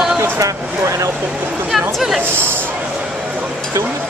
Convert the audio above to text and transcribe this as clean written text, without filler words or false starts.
Mag ik wat vragen voor nlpop.nl? Ja, natuurlijk. Film?